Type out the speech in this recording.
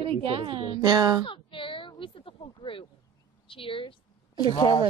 Again. Yeah. That's not fair. We said the whole group. Cheaters. Your camera.